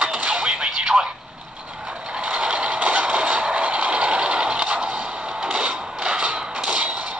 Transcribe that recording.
目标未被击穿。